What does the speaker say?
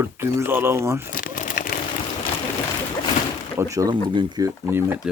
Örttüğümüz alan var. Açalım bugünkü nimetleri.